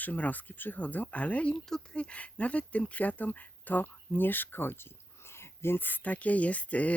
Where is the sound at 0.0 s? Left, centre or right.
Left.